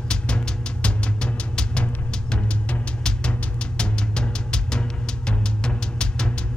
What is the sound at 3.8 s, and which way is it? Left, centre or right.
Music, left.